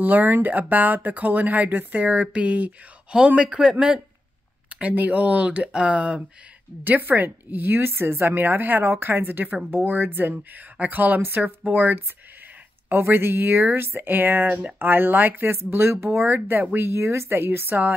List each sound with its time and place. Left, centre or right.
0.0 s speech: right
6.8 s speech: right
15.4 s speech: right